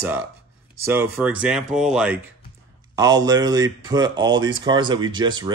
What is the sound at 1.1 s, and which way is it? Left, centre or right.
A man's voice, centre.